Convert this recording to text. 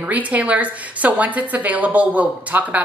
Retailers. So once it's available, we'll talk about